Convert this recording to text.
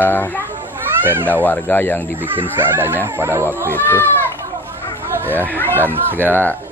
Tenda warga yang dibikin seadanya pada waktu itu ya, dan segera.